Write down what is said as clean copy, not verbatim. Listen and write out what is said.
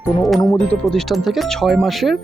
কোনো অনুমোদিত প্রতিষ্ঠান থেকে 6 মাসের।